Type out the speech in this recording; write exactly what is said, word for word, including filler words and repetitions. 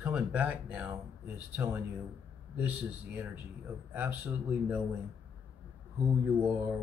Coming back now is telling you this is the energy of absolutely knowing who you are.